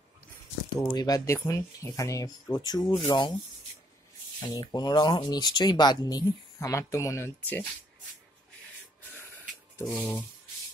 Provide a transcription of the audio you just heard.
তো এবার দেখুন এখানে প্রচুর রং, মানে কোনো রং নিশ্চয়ই বাদ নেই আমার তো মনে হচ্ছে। তো।